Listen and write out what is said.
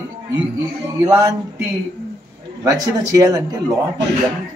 ఇలాంటి రచన చేయాలంటే లోపల ఎంత